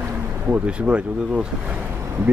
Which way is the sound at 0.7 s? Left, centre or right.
Centre.